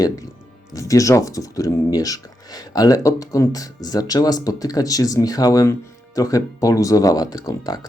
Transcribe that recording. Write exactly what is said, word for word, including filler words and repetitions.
W wieżowcu, w którym mieszka. Ale odkąd zaczęła spotykać się z Michałem, trochę poluzowała te kontakty.